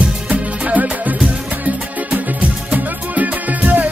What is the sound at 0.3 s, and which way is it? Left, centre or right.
Music, right.